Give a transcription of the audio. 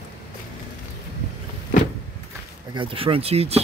I got the front seats.